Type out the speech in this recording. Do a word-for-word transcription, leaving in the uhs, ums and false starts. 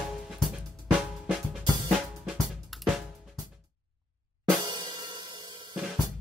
(no speech)